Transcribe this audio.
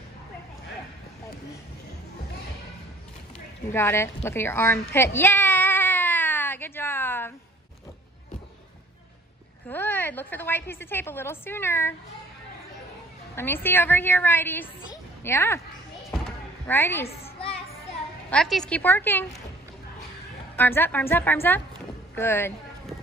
You got it. Look at your armpit. Yeah! Good job. Good. Look for the white piece of tape a little sooner. Let me see over here, righties. Yeah. Righties. Lefties, keep working. Arms up, arms up, arms up. Good.